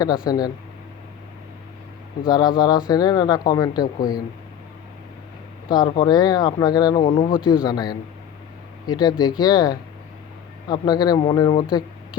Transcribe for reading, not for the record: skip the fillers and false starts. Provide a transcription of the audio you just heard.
কেটা চেনেন? যারা যারা চেনেন এটা কমেন্টে কইন, তারপরে আপনাকে অনুভূতিও জানায়েন। এটা দেখে আপনাকে মনের মধ্যে।